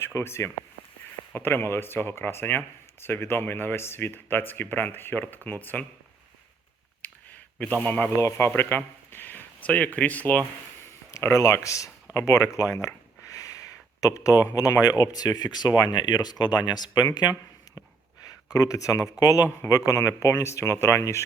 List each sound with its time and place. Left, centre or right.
0.0 s speech: left
7.6 s speech: centre
8.1 s speech: left
10.8 s speech: left
18.5 s speech: left